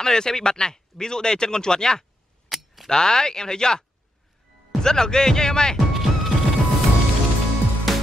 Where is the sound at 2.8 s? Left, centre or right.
Centre.